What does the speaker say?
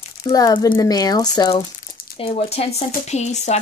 Love in the mail, so they were 10 cents a piece, so I